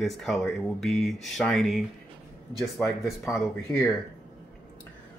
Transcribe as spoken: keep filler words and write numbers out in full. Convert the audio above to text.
This color. It will be shiny, just like this pot over here.